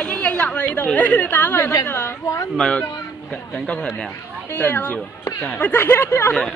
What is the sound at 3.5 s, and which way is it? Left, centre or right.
Speech, centre.